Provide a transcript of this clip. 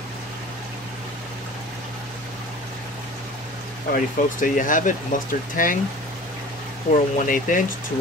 Alrighty folks, there you have it. Mustard Tang, 4 1/8 inch, 2